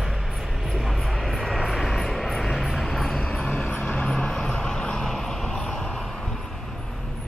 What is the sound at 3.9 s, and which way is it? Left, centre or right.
Vehicle, centre.